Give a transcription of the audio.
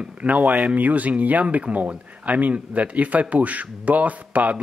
Now I am using iambic mode. I mean that if I push both